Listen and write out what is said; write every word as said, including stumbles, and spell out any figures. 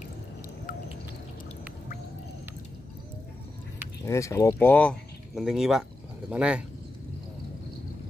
Wis gak apa-apa, penting iwak. Balik maneh.